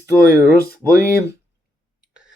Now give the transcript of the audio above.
Історію розповім.